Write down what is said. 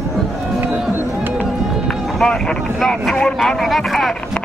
الله يحفظك. لا تصور مع لا تخاف.